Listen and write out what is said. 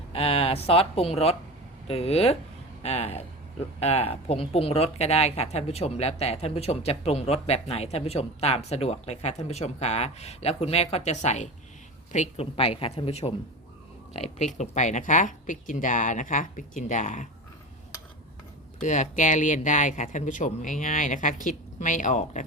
ซอสปรุงรสหรือ ผงปรุงรสก็ได้ค่ะท่านผู้ชมแล้วแต่ท่านผู้ชมจะปรุงรสแบบไหนท่านผู้ชมตามสะดวกเลยค่ะท่านผู้ชมคะแล้วคุณแม่ก็จะใส่ พริกลงไปค่ะท่านผู้ชม ใส่พริกลงไปนะคะพริกจินดานะคะพริกจินดา เพื่อแก้เลี่ยนได้ค่ะท่านผู้ชมง่ายๆนะคะ คิดไม่ออกนะ